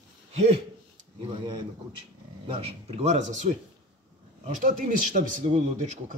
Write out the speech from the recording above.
He, imam ja jedno kući. Znaš, prigovara za sve. A šta ti misliš šta bi se dogodilo, dečko, kad